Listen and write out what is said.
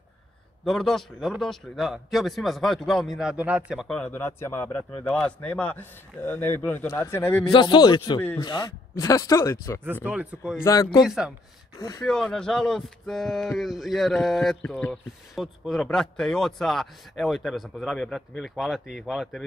Dobrodošli, dobrodošli, da. Htio bih svima zahvaliti uglavnom i na donacijama, hvala na donacijama, brate, da vas nema, ne bi bilo ni donacija, ne bi mi Za stolicu. omogućili, a? Za stolicu. Za stolicu koju nisam kupio, nažalost, jer, eto, pozdrav brate i oca, evo i tebe sam pozdravio, brate mili, hvala ti, hvala tebi.